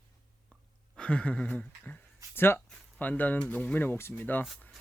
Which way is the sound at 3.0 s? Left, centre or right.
Left.